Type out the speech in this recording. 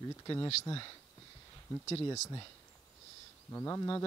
Вид, конечно, интересный. Но нам надо.